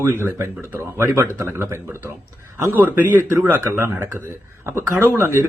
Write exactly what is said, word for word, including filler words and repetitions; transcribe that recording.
கோவில்களை பயன்படுத்துறோம், வழிபாட்டு தலங்களை பயன்படுத்துறோம். அங்க ஒரு பெரிய திருவிழாக்கள்லாம் நடக்குது. அப்ப கடவுள் அங்க.